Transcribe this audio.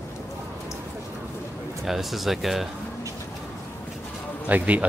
Yeah, this is like the